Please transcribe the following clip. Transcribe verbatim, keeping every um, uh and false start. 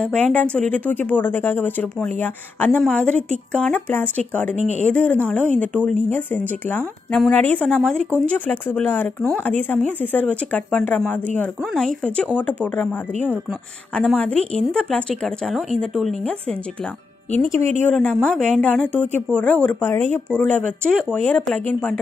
வேண்டான்னு சொல்லிட்டு தூக்கி போடுறதுக்காக வச்சுருப்போம் இல்லையா, அந்த மாதிரி திக்கான பிளாஸ்டிக் கார்டு நீங்கள் எது இருந்தாலும் இந்த டூல் நீங்கள் செஞ்சுக்கலாம். நான் முன்னாடியே சொன்ன மாதிரி கொஞ்சம் ஃப்ளெக்சிபிளாக இருக்கணும், அதே சமயம் சிசர் வச்சு கட் பண்ணுற மாதிரியும் இருக்கணும், நைஃப் வச்சு ஓட்டை போடுற மாதிரியும் இருக்கணும். அந்த மாதிரி எந்த பிளாஸ்டிக் கிடச்சாலும் இந்த டூல் நீங்கள் செஞ்சுக்கலாம். இன்றைக்கி வீடியோவில் நம்ம வேண்டான்னு தூக்கி போடுற ஒரு பழைய பொருளை வச்சு ஒயரை ப்ளக்இன் பண்ணுற